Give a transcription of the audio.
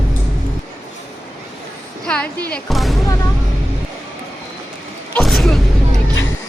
Terzi ile kambur adam. Aç gözlü köpek.